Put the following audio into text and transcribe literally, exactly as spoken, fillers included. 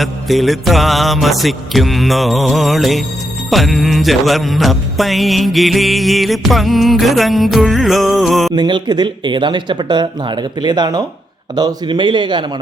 ത്തിൽ താമസിക്കുന്നോളെ, പഞ്ചവർണ്ണ പൈങ്കിളിയിൽ പങ്കുറങ്കുള്ളോ. നിങ്ങൾക്കിതിൽ ഏതാണ് ഇഷ്ടപ്പെട്ടത്? നാടകത്തിലേതാണോ അതോ സിനിമയിലെ ഗാനമാണോ?